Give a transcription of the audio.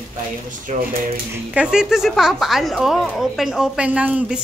Pa yung strawberry dito. Kasi ito si Papa Al, oh, open-open ng.